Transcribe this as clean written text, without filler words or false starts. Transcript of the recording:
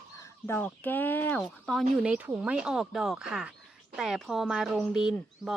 ดอกแก้ว ตอนอยู่ในถุงไม่ออกดอกค่ะ แต่พอมาลงดิน